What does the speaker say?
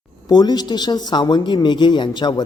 Police station Sawangi Meghe यांच्या.